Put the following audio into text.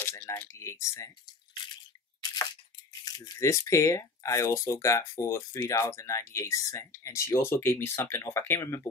This pair I also got for $3.98, and she also gave me something off. I can't remember